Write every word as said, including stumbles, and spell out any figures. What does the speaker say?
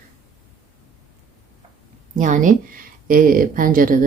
Yəni e, pəncərədə.